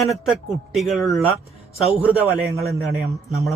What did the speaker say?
അങ്ങനത്തെ കുട്ടികളുള്ള സൗഹൃദ വലയങ്ങൾ എന്താണ് നമ്മളെ